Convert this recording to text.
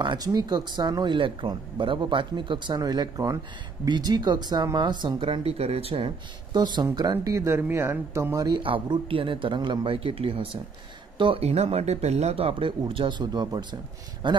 પાંચમી કક્ષાનો ઇલેક્ટ્રોન, બરાબર, પાંચમી કક્ષાનો ઇલેક્ટ્રોન બીજી કક્ષામાં સંક્રાંતિ કરે છે, તો સંક્રાંતિ દરમિયાન તમારી આવૃત્તિ અને તરંગ લંબાઈ કેટલી હશે? તો એના માટે પહેલાં તો આપણે ઉર્જા શોધવા પડશે અને